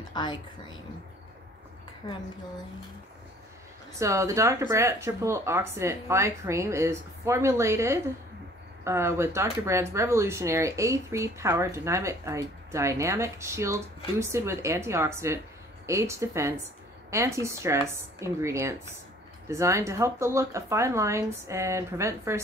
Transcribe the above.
Eye cream. Creme brulee. So the Dr. Brandt Triple Oxidant Eye Cream is formulated with Dr. Brandt's revolutionary A3 Power Dynamic Shield boosted with antioxidant, age defense, anti-stress ingredients designed to help the look of fine lines and prevent first